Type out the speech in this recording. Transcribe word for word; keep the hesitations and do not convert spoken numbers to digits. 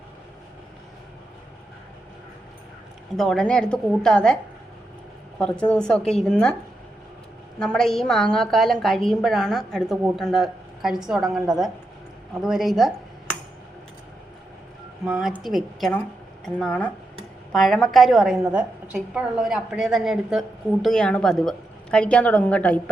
ഇത് ഉടനെ എടുത്ത് കൂട്ടാതെ കുറച്ച് ദിവസമൊക്കെ ഇരുന്ന് നമ്മുടെ ഈ മാങ്ങാക്കാലം കഴിയുമ്പോഴാണ് എടുത്ത് കൂട്ടേണ്ടത്, കഴിച്ചു തുടങ്ങേണ്ടത്. അതുവരെ ഇത് മാറ്റി വെക്കണം എന്നാണ് പഴമക്കാർ പറയുന്നത്. പക്ഷെ ഇപ്പോഴുള്ളവർ അപ്പോഴേ തന്നെ എടുത്ത് കൂട്ടുകയാണ് പതിവ്. കഴിക്കാൻ തുടങ്ങും കേട്ടോ. ഇപ്പം.